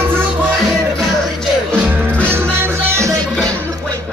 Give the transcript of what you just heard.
To a party in the county jail. The prison band was there, they were getting away.